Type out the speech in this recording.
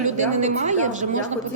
Людини немає, вже можна.